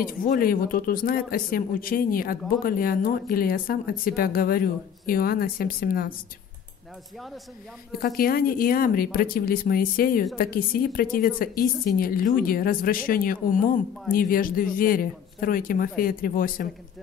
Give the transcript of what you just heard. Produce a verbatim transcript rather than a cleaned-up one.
Волю Его, тот узнает о сем учении, от Бога ли оно, или я сам от себя говорю. Иоанна семь семнадцать. И как Ианний и Иамврий противились Моисею, так и сии противятся истине люди, развращенные умом, невежды в вере. второе Тимофея три восемь.